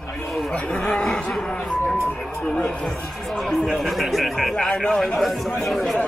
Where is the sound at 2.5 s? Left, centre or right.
Centre.